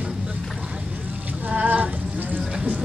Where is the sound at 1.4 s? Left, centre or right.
Right.